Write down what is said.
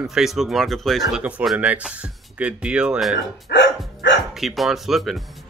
Facebook Marketplace looking for the next good deal and keep on flipping.